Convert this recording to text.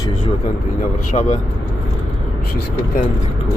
Jeździło tędy i na Warszawę. Wszystko tędy.